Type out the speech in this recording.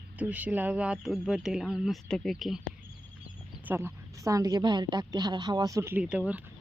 तुळशीला आत उदबत्ती लावून मस्तपैकी. चला, सांडगे बाहेर टाकते. हवा सुटली तर.